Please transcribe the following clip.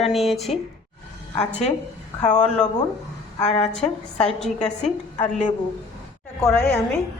নিয়েছি, আছে খাওয়ার লবণ আর আছে সাইট্রিক অ্যাসিড আর লেবু। কড়াইয়ে আমি।